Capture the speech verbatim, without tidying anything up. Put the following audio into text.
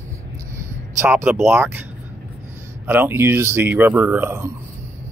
Top of the block. I don't use the rubber um,